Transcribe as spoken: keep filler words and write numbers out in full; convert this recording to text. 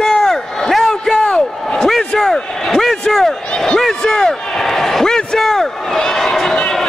Now go! Whizzer! Whizzer! Whizzer! Whizzer!